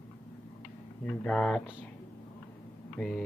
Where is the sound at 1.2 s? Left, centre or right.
Centre.